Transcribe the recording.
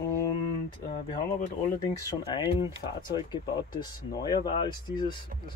Und wir haben aber allerdings schon ein Fahrzeug gebaut, das neuer war als dieses. Das